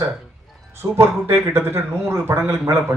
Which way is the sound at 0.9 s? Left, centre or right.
Right.